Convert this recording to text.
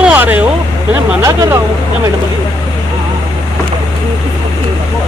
आ रहे हो? मैंने मना कर रहा हूँ क्या मैडम?